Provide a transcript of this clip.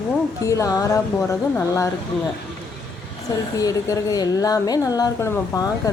கீழே ஆறாக போகிறதும் நல்லா இருக்குங்க. செல்ஃபி எடுக்கிறது எல்லாமே நல்லாயிருக்கும். நம்ம பார்க்குற.